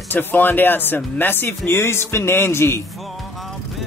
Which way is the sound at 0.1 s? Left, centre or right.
Left.